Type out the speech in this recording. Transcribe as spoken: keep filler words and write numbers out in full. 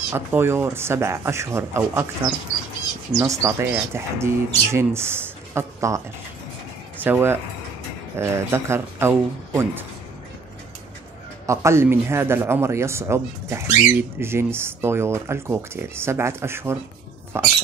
الطيور سبع أشهر أو أكثر نستطيع تحديد جنس الطائر سواء ذكر أو أنثى. أقل من هذا العمر يصعب تحديد جنس طيور الكوكتيل، سبعة أشهر فأكثر.